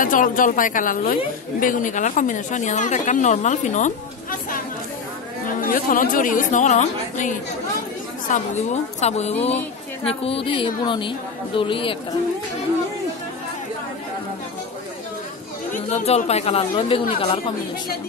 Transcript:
Jolpai color loi beguni color combination, iyan olode ekkan normal pinon. Iyot hono jori use no goron. Ei sabugibo, sabugibo nikku diye bunoni dol oye ekkere. Jolpai color loi beguni color combination.